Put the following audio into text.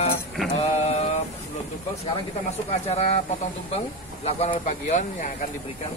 Sebelum tumpeng, sekarang kita masuk ke acara potong tumpeng dilakukan oleh Pak Gion yang akan diberikan.